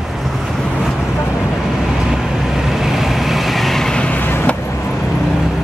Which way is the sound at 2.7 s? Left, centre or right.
Centre.